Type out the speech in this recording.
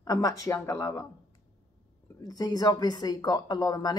A much younger lover. He's obviously got a lot of money.